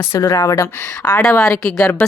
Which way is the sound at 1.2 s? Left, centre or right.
Centre.